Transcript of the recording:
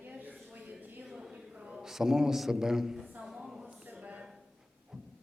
Самого себе.